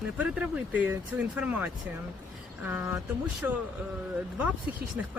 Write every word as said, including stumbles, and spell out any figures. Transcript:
Перетравити цю інформацію, тому що два психічних